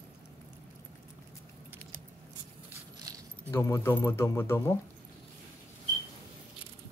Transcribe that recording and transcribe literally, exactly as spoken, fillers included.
どうもどうもどうもどうも。